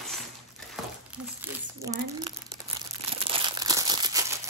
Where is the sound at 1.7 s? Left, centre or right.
Centre.